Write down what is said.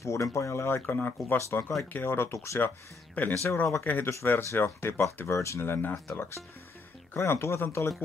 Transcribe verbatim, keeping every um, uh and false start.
Woodin pajalle aikanaan, kun vastoin kaikkia odotuksia pelin seuraava kehitysversio tipahti Virginille nähtäväksi. Cryon tuotanto oli.